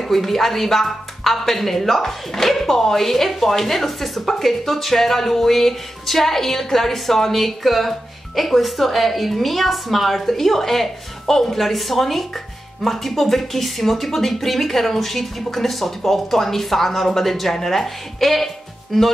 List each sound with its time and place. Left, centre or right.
0.0 s speech: centre